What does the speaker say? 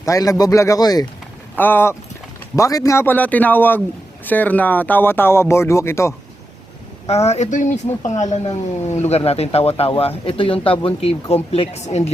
Dahil nagbablog ako eh. Bakit nga pala tinawag, sir, na Tawa-Tawa Boardwalk ito? Ito yung mismong pangalan ng lugar natin, Tawa-Tawa. Ito yung Tabon Cave Complex and